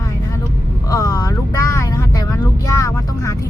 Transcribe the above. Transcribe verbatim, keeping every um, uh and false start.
นะคะลุกเอ่อลุกได้นะคะ แต่มันลุกยากมันต้องหาที่